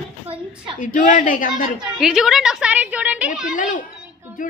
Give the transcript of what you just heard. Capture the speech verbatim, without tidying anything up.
ఇటు చూడండి ఇక అందరూ. ఇటు చూడండి ఒకసారి, ఇటు చూడండి. ఏ పిల్లలు. ఇటు.